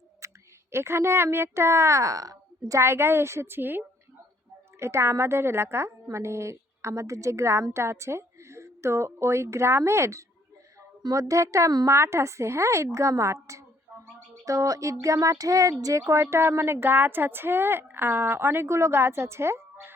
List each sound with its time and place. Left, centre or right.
0.2 s a sound: right
0.7 s a woman's voice: right
11.1 s music: right
11.9 s a woman's voice: right
13.9 s a sound: right
14.4 s music: right
15.8 s a woman's voice: right